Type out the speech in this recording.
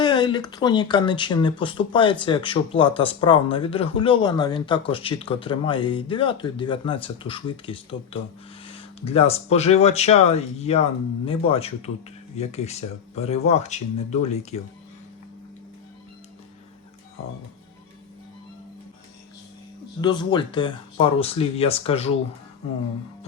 Електроніка нічим не поступається, якщо плата справно відрегульована, він також чітко тримає і 9, і 19 швидкість. Тобто для споживача я не бачу тут якихось переваг чи недоліків. Дозвольте, пару слів я скажу.